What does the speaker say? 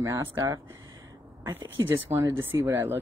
Mask off. I think he just wanted to see what I looked